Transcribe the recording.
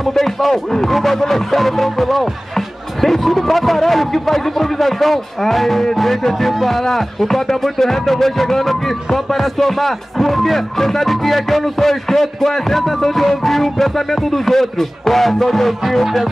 Beição, o bagulho é sério, tranquilão. Tem tudo pra caralho que faz improvisação. Aí, deixa eu te falar, o papo é muito reto, eu vou chegando aqui só para somar. Porque cê sabe que aqui eu não sou escroto, com a sensação de ouvir o pensamento dos outros. Com a sensação de ouvir o